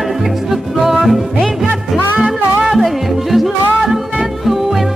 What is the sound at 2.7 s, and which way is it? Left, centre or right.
Music, centre.